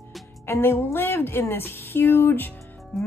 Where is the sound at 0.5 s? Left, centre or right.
Left.